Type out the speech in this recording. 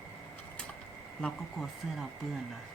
เราก็กลัวเสื้อเราเปื้อนนะ